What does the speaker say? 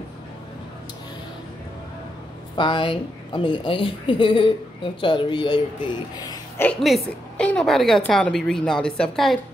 Fine. I mean, I'm trying to read everything. Hey, listen, ain't nobody got time to be reading all this stuff, okay?